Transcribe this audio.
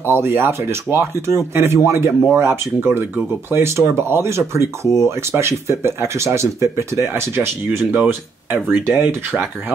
All the apps I just walked you through. And if you want to get more apps, you can go to the Google Play Store. But all these are pretty cool, especially Fitbit Exercise and Fitbit Today. I suggest using those every day to track your health.